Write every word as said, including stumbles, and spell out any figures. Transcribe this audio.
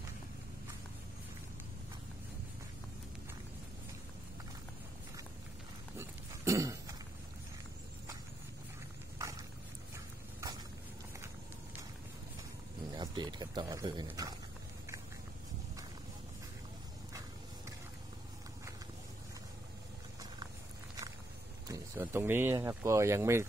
อัปเดตกันต่อเลยนะครับ ส่วนตรงนี้นะครับก็ยังไม่